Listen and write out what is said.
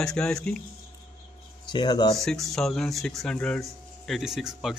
क्या है इसकी? 6000। 6686।